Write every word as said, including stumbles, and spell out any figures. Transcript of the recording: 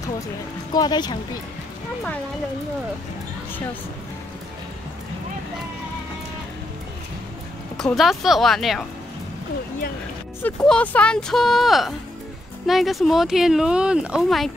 拖鞋挂在墙壁。他马来人了，笑死！我口罩射完了。跟我一样。是过山车，那个是摩天轮。Oh my。